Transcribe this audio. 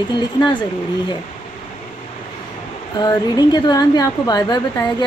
लेकिन लिखना ज़रूरी है। रीडिंग के दौरान भी आपको बार बार बताया गया।